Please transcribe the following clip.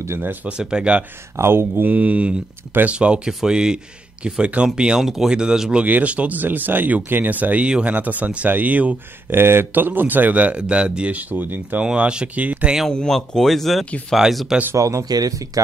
Né? Se você pegar algum pessoal que foi campeão do Corrida das Blogueiras, todos eles saiu. Kênia saiu, Renata Santos saiu, todo mundo saiu da Dia Studio. Então eu acho que tem alguma coisa que faz o pessoal não querer ficar.